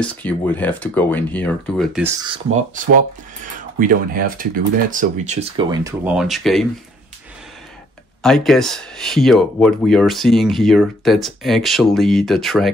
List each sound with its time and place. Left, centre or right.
0.0 s speech: centre
8.2 s speech: centre